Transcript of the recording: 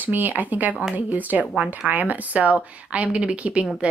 To me, I think I've only used it one time, so I am going to be keeping